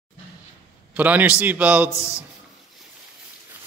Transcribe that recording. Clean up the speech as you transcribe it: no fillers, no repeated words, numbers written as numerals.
Put on your seatbelts.